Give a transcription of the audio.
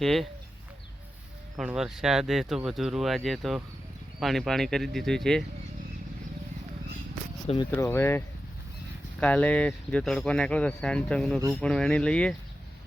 છે, પણ વરસાદે તો બધું રૂ આજે તો પાણી પાણી કરી દીધું છે. તો મિત્રો, હવે કાલે જો તડકો નીકળે તો સાંજનું રૂ પણ વેણી લઈએ.